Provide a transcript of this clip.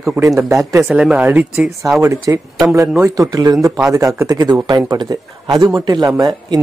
இருக்கக்கூடிய இந்த பாக்டீரியாஸ் எல்லாமே அழிச்சு சாவடிச்சு நம்மள நோய் தொற்றிலிருந்து பாதுகாக்கிறதுக்கு இது பயன்படுது. அது மட்டும் இல்லாம இந்த